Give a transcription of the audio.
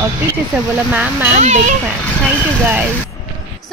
और पीछे से बोला ma'am ma'am big fan. Thank you guys.